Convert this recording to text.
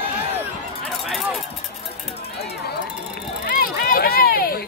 Hey, hey, hey!